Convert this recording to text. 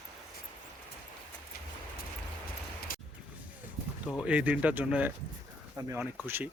তো এই দিনটার জন্য আমি অনেক খুশি।